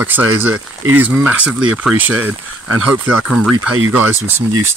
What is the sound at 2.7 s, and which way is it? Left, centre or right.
Speech, right.